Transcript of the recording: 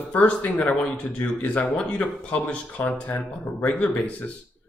The first thing that I want you to do is I want you to publish content on a regular basis.